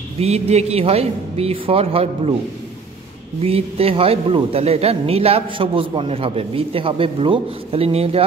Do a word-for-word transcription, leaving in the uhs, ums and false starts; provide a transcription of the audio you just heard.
B দিয়ে কি হয়? বি ফর হয় ব্লু, বিতে হয় ব্লু, তাহলে এটা নীলাভ সবুজ বর্ণের হবে। বিতে হবে ব্লু, তাহলে নীলাভ।